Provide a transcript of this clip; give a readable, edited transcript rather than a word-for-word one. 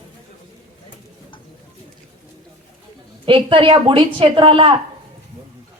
एकतर या बुडीत क्षेत्राला.